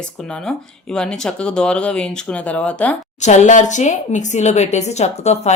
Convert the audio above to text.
వేసుకున్నాను. ఇవన్నీ చక్కగా దోరగా వేయించుకున్న తర్వాత చల్లార్చి మిక్సీలో పెట్టేసి చక్కగా.